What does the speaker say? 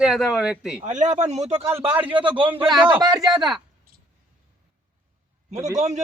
હતા વ્યક્તિ. અલ્યા, પણ હું તો કાલ બહાર ગયો તો, ગોમ ગયો પણ આ તો બહાર જ્યાં હતા. હું તો ગોમ.